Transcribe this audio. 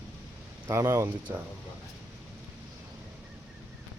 தானாக வந்துச்சா? ஆமாம்.